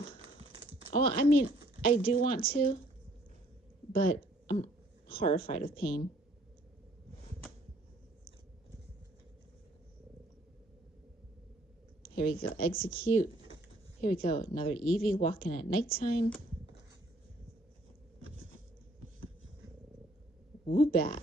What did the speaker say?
Oh, I mean, I do want to, but I'm horrified of pain. Here we go. Exeggcute. Here we go. Another Eevee walking at nighttime. Woobat.